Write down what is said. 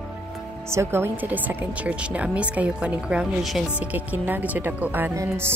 So going to the second church, na-amaze kayo ko ni Crown Regency kay kinag jud akoan. And